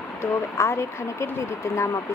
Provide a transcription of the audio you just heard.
તો હવે આ રેખાને કેટલી રીતે નામ આપી?